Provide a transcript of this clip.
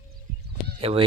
કે ભાઈ.